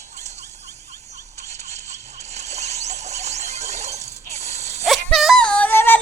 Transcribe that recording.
Öyle ben.